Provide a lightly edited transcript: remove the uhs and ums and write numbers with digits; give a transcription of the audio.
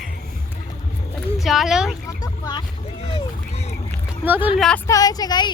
চলো, নতুন রাস্তা হয়েছে গাই।